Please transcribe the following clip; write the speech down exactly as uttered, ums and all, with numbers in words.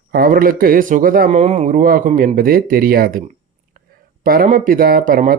அவர்களுக்கு சுகதாமமும் உருவாகும் என்பதே தெரியாது. பரமபிதா பரமா.